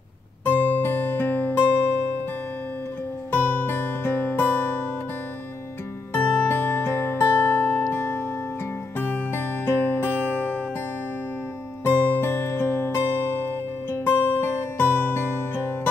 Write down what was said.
(no speech)